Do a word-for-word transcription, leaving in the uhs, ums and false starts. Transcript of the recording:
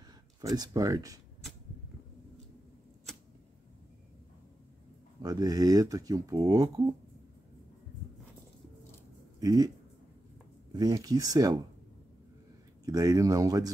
Faz parte. Ó, derreto aqui um pouco. E vem aqui e selo. Que daí ele não vai